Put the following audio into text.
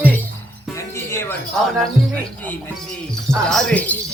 நந்தி தேவன். நந்தி. நந்தி நந்தி. யாரு?